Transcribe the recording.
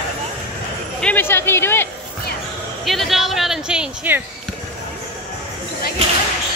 Here, Michelle, can you do it? Yeah. Get a dollar out and change. Here.